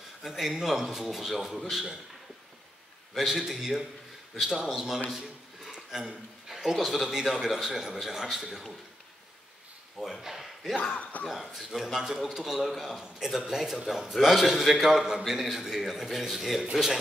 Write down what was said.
Een enorm gevoel van zelfbewustzijn. Wij zitten hier, we staan ons mannetje. En ook als we dat niet elke dag zeggen, we zijn hartstikke goed. Mooi. Ja, dat maakt het ook tot een leuke avond. En dat blijkt ook wel. Buiten is het weer koud, maar binnen is het heerlijk. En binnen is het heerlijk. We zijn